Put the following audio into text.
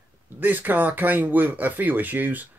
This car came with a few issues.